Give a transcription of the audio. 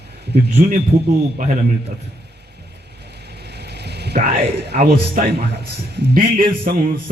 ते जुने फोटो पाहायला मिळतात. काय अवस्था आहे महाराज. दिले संसार.